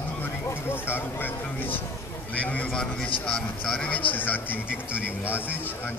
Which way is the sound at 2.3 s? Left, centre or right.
Centre.